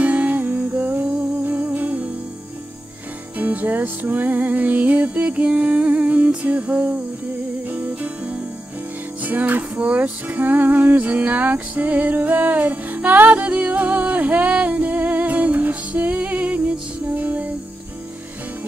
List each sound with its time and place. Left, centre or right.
0.0 s music: right
3.3 s music: right